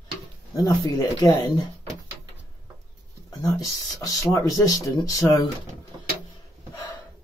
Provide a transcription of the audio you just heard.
Then I feel it again, and that is a slight resistance, so.